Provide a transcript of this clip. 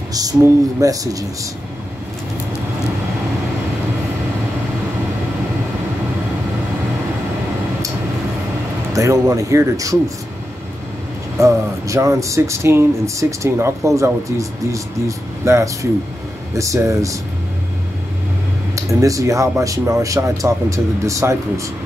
Smooth messages. They don't want to hear the truth. John 16 and 16. I'll close out with these last few. It says, and this is Yahweh Shemel Shai talking to the disciples.